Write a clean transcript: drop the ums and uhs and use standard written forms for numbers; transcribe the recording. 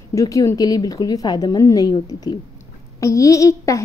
जो कि उनके लिए बिल्कुल भी फ़ायदेमंद नहीं होती थी। ये एक।